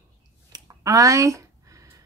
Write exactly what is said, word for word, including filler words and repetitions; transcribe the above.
I